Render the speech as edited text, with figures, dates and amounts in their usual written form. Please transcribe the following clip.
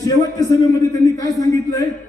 शेवटच्या सभेमध्ये त्यांनी काय सांगितलंय?